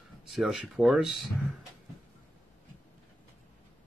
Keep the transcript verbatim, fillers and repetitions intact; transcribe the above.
See how she pours?